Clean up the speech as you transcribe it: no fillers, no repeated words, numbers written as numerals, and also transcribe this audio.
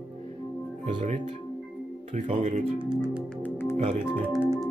Ezzel itt tudjuk a hangerőt beállítani.